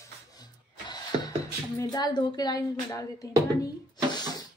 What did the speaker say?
अब मैं दाल धो के लाई हूँ, उसमें डाल देते हैं पानी।